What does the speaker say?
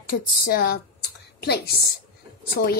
To its place. So yeah.